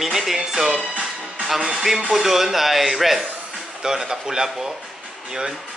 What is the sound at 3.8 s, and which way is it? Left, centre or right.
Speech, centre.